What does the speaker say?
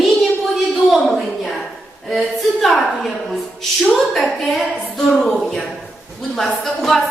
Міні-повідомлення, цитату якусь. Що таке здоров'я? Будь ласка, у вас.